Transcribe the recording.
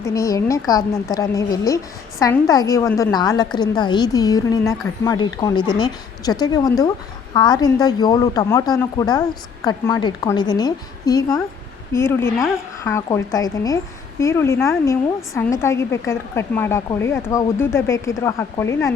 ಎಣ್ಣೆ ಕಾದ ನಂತರ ನೀವಿಲ್ಲಿ ಸಣ್ಣದಾಗಿ ಒಂದು 4ರಿಂದ 5 ಈರುಳ್ಳಿನ ಕಟ್ ಮಾಡಿ ಇಟ್ಕೊಂಡಿದ್ದೀನಿ. ಜೊತೆಗೆ ಒಂದು 6ರಿಂದ 7 ಟೊಮೊಟೊನೂ ಕೂಡ ಕಟ್ ಮಾಡಿ ಇಟ್ಕೊಂಡಿದ್ದೀನಿ. ಈಗ ಈರುಳ್ಳಿನ ಹಾಕ್ಕೊಳ್ತಾ ಇದ್ದೀನಿ. ಈರುಳ್ಳಿನ ನೀವು ಸಣ್ಣದಾಗಿ ಬೇಕಾದರೂ ಕಟ್ ಮಾಡಿ ಹಾಕ್ಕೊಳ್ಳಿ ಅಥವಾ ಉದ್ದುದ್ದ ಬೇಕಿದ್ದರೂ ಹಾಕ್ಕೊಳ್ಳಿ. ನಾನು.